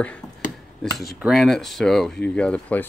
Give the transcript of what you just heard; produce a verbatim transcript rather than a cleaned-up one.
This is granite, so you got a place.